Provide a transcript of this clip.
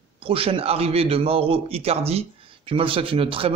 Prochaine arrivée de Mauro Icardi. Puis moi, je vous souhaite une très bonne